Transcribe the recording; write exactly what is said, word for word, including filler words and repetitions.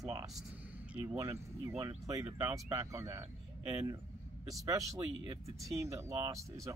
Lost. You want to you want to play to bounce back on that, and especially if the team that lost is a